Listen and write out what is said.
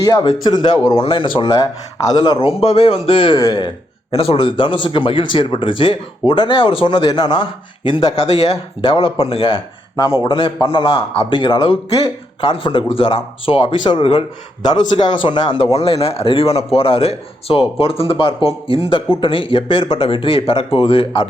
வச்சிருந்த ஒரு ஒன்லைனை சொல்ல அதில் ரொம்பவே வந்து என்ன சொல்கிறது, தனுஷுக்கு மகிழ்ச்சி ஏற்பட்டுருச்சு. உடனே அவர் சொன்னது என்னன்னா, இந்த கதையை டெவலப் பண்ணுங்க, நாம் உடனே பண்ணலாம் அப்படிங்கிற அளவுக்கு கான்ஃபிடண்ட்டை கொடுத்தாராம். ஸோ அபிஷேக் அவர்கள் தனுஷுக்காக சொன்ன அந்த ஒன்லைனை ரெடி பண்ண போகிறாரு. ஸோ பொறுத்திருந்து பார்ப்போம் இந்த கூட்டணி எப்பேற்பட்ட வெற்றியை பெறப்போகுது.